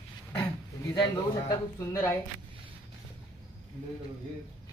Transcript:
Design बघू शकता, खूप सुंदर आहे.